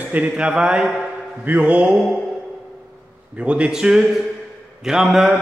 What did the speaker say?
Télétravail, bureau, bureau d'études, grand meuble.